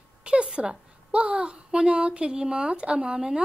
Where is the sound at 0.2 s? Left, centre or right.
Right.